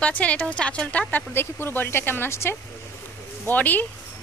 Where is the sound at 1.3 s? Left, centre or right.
Left.